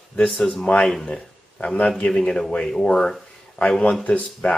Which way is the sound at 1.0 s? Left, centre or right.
Centre.